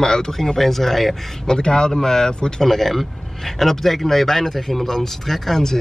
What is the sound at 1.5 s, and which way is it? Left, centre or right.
Speech, left.